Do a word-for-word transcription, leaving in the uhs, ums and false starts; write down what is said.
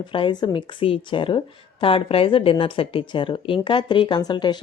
Prize mixie ఇచ్చారు. Third prize dinner set ఇచ్చారు. ఇంకా త్రీ కన్సల్టేషన్.